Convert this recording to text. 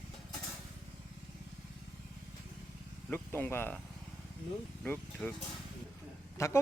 륵동과 륵득.